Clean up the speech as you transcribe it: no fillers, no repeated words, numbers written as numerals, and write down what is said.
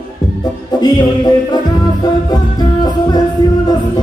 Y hoy de fracaso en fracaso mencionas.